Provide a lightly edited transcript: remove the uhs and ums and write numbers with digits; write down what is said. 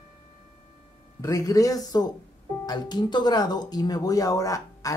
Regreso al quinto grado y me voy ahora